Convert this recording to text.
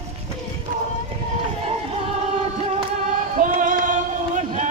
Kwa.